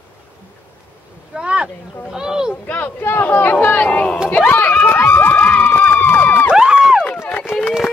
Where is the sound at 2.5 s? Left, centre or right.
Left.